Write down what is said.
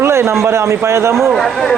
এই নাম্বারে আমি পাইয়ে যাবো।